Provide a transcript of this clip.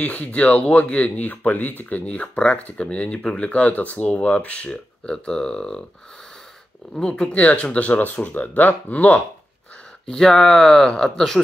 Их идеология, ни их политика, ни их практика меня не привлекают от слова вообще. Это, ну, тут не о чем даже рассуждать, да? Но я отношусь